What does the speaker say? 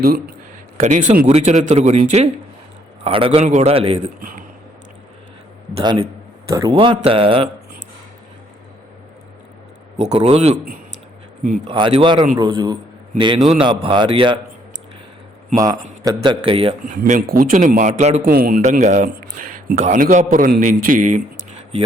కనీసం గురు చరిత్ర గురించి అడగను కూడా లేదు. దాని తరువాత ఒకరోజు ఆదివారం రోజు నేను, నా భార్య, మా పెద్ద అక్కయ్య మేము కూర్చుని మాట్లాడుతూ ఉండంగా గానుగాపురం నుంచి